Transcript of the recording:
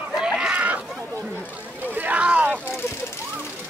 Ja!